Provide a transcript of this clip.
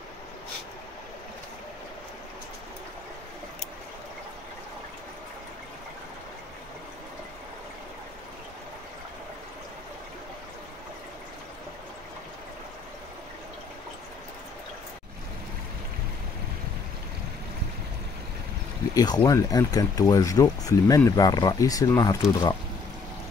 الإخوان الآن كنتواجدوا في المنبع الرئيسي لنهر تودغا.